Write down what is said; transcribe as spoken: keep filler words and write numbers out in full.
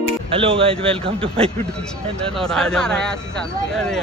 Hello guys, welcome to my YouTube channel. और आज हम अरे।